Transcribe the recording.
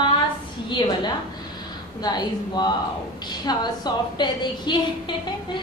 पास ये वाला guys, wow क्या सॉफ्ट है, देखिए।